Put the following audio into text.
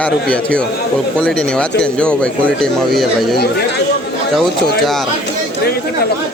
રૂપિયા થયો. ક્વોલિટીની વાત કરીએ ને, જો ભાઈ, ક્વોલિટીમાં આવીએ ભાઈ, જોઈ લો, 1404.